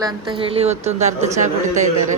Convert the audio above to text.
ಅಂತ ಹೇಳಿ ಇವತ್ತೊಂದು ಅರ್ಧ ಚಹಾ ಕುಡಿತಾ ಇದ್ದಾರೆ.